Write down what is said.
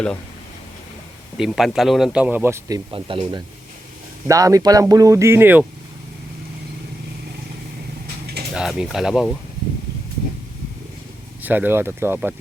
Hello. Team Pantalunan to mga boss, Team Pantalunan. Dami palang bulo din eh oh. Daming kalabaw oh. Isa, dalawa, tatlo, apat,